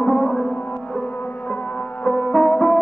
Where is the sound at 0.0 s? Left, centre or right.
Left.